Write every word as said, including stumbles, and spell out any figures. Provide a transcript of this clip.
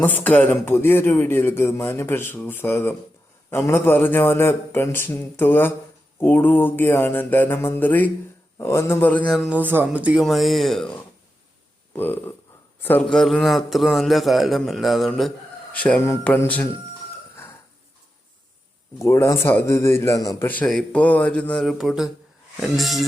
നമസ്കാരം, പുതിയൊരു വീഡിയോയിലേക്ക് മാന്യപ്രേക്ഷകർക്ക് സ്വാഗതം. നമ്മൾ പറഞ്ഞ പോലെ പെൻഷൻ തുക കൂടുകയാണ്. ധനമന്ത്രി ഒന്ന് പറഞ്ഞിരുന്നു, സാമ്പത്തികമായി സർക്കാരിന് അത്ര നല്ല കാലമല്ല, അതുകൊണ്ട് ക്ഷേമ പെൻഷൻ കൂടാൻ സാധ്യതയില്ലെന്ന്. പക്ഷെ ഇപ്പോൾ വരുന്ന റിപ്പോർട്ട് അനുസരിച്ച്.